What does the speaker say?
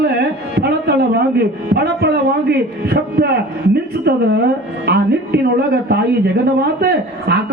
ಫಳತಳವಾಗಿ ಫಳಫಳವಾಗಿ ಶಬ್ದ ಮಿಂಚುತ್ತದ. ಆ ನಿಟ್ಟಿನೊಳಗ ತಾಯಿ ಜಗನ್ಮಾತೆ.